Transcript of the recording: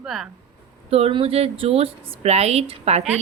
বা তরমুজের juice, Sprite, পাতিল।